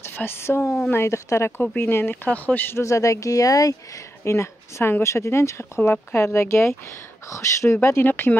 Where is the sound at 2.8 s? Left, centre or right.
Left.